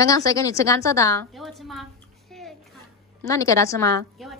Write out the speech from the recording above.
刚刚谁给你吃甘蔗的？给我吃吗？那你给他吃吗？给我。